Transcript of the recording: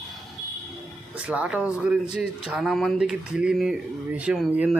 Slot house గురించి చాలా మందికి తెలియని విషయం ఏంటంటే.